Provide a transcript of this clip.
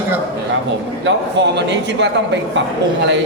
ครับ ครับผมแล้วฟอร์มวันนี้คิดว่าต้องไปปรับปรุงอะไร